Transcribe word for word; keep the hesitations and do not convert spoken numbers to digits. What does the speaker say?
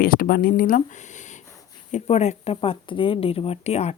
Paste বানিয়ে নিলাম। এরপর একটা পাত্রে দেড় বাটি আটা।